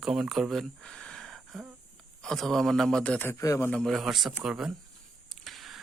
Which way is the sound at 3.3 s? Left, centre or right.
Left.